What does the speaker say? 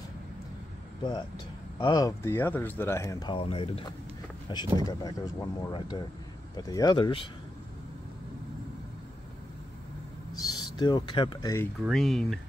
But of the others that I hand pollinated, I should take that back. There's one more right there. But the others still kept a green.